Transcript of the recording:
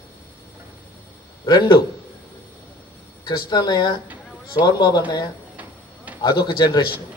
రెండు, కృష్ణన్నయ్య, శోభన్ బాబు అన్నయ్య, అదొక జనరేషన్.